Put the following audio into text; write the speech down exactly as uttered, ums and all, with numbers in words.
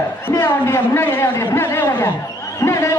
India வண்டியா முன்னாடி வண்டியா பின்னாடி வண்டியா பின்னாடி.